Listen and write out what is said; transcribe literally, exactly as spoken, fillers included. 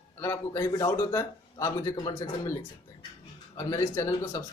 अगर आपको कहीं भी डाउट होता है तो आप मुझे कमेंट सेक्शन में लिख सकते हैं और मेरे इस चैनल को सब्सक्राइब।